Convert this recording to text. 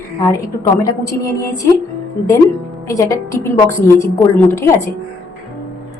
আর একটু টমেটো কুচি নিয়ে নিয়েছি। দেন এই যে একটা টিফিন বক্স নিয়েছি গোল মতো, ঠিক আছে।